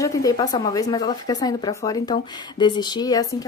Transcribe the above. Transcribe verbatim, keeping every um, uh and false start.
Já tentei passar uma vez, mas ela fica saindo pra fora, então desisti. É assim que